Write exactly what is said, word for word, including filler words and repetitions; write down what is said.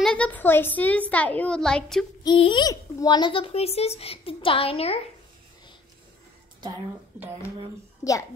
One of the places that you would like to eat, one of the places, the diner. Diner, dining room. Yeah.